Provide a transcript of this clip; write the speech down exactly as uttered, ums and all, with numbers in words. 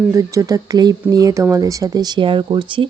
সৌন্দর্যটা ক্লিপ নিয়ে তোমাদের সাথে শেয়ার করছি।